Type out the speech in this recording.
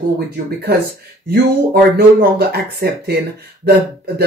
Go with you because you are no longer accepting the